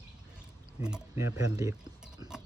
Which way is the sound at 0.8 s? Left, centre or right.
Centre.